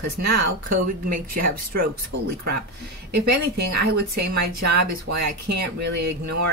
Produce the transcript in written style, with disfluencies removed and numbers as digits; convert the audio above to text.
Because now COVID makes you have strokes. Holy crap. If anything, I would say my job is why I can't really ignore.